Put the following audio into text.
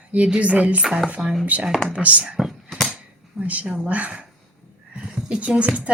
750 sayfaymış arkadaşlar. Maşallah. İkinci kitap.